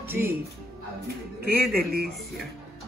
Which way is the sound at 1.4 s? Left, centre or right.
Right.